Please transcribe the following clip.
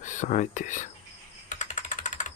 Scientist.